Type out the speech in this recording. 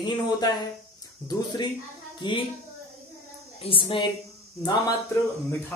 होता है। दूसरी कि इसमें एक नामात्र मिठा।